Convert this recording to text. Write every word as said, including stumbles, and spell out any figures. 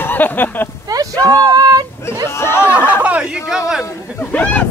Fish on! Fish on! Oh, you got one!